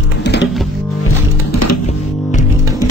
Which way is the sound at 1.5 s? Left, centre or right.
Left.